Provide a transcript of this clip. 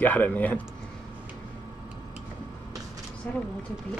Got it, man. Is that a Walter B.